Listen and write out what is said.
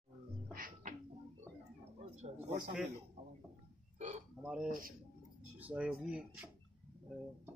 उपस्थित हमारे सहयोगी।